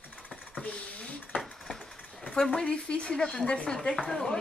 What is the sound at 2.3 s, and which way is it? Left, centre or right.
Speech, left.